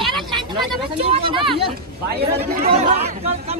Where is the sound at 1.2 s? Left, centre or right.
Centre.